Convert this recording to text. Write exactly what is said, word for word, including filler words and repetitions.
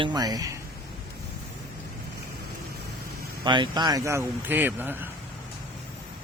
ยงใหม่ ไปใต้ก็กรุงเทพนะฮะ